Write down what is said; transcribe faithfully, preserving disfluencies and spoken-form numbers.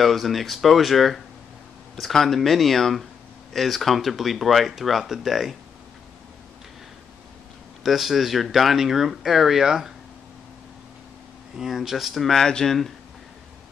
And the exposure, this condominium is comfortably bright throughout the day. This is your dining room area, and just imagine.